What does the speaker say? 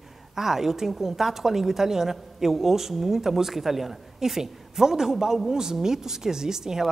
Ah, eu tenho contato com a língua italiana, eu ouço muita música italiana. Enfim, vamos derrubar alguns mitos que existem em relação